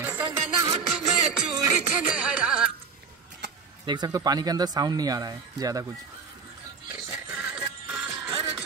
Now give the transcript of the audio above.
देख सकते हो पानी के अंदर साउंड नहीं आ रहा है ज़्यादा कुछ।